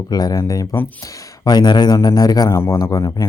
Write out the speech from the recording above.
പിള്ളേരെ കണ്ടു കഴിഞ്ഞപ്പം വൈകുന്നേരം ആയതുകൊണ്ട് തന്നെ അവർ കറങ്ങാൻ പോകുന്നൊക്കെ പറഞ്ഞു. അപ്പോൾ.